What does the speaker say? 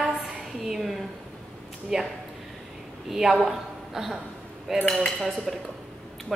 Y ya. Y agua. Ajá. Pero sabe súper rico.